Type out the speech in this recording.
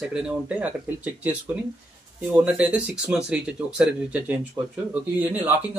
ఎక్కడైనా ఉంటే అక్కడికి వెళ్ళి చెక్ చేసుకుని ఇవి ఉన్నట్టయితే 6 months recharge ఒకసారి రీఛార్జ్ చేయించుకోవచ్చు. ఓకే, ఇవన్నీ లాకింగ్.